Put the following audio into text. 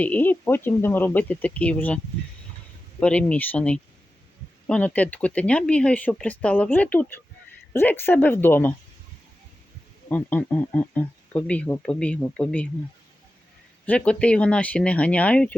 І потім будемо робити такий вже перемішаний. Воно те котеня бігає, що пристало, вже тут, вже як в себе вдома. Он, он, он, он, он. Побігло, побігло, побігло. Вже коти його наші не ганяють.